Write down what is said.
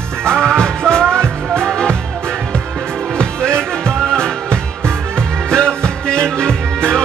I tried to say goodbye, just can't leave.